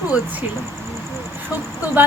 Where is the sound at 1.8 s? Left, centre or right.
Right.